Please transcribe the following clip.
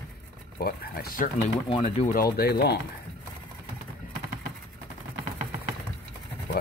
But I certainly wouldn't want to do it all day long. But